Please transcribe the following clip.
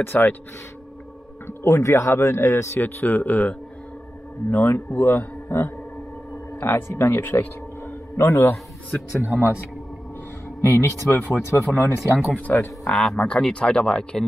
Zeit. Und wir haben es jetzt 9 Uhr. Ah, sieht man jetzt schlecht. 9:17 Uhr haben wir es. Nee, nicht 12 Uhr. 12:09 Uhr ist die Ankunftszeit. Ah, man kann die Zeit aber erkennen.